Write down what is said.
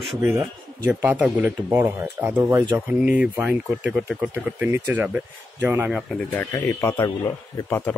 সুবিধা যে পাতাগুলো একটু বড় হয়, আদারওয়াইজ যখনই ভাইন করতে করতে করতে করতে নিচে যাবে, যেমন আমি আপনাদের দেখাই এই পাতাগুলো, এই পাতার।